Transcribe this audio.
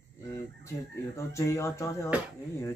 Yuav tau tseg ob tsob thiab os.